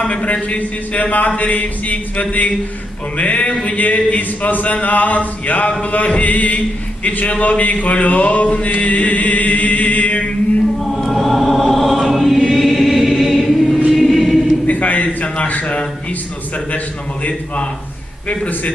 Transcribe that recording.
Пречистій Своєї Матері і всіх святих, помилує і спасе нас, як благий і чоловіколюбний. Нехай ця наша дійсно сердечна молитва випросить.